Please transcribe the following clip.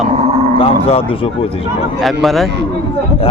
দাম চা 225। একবারে?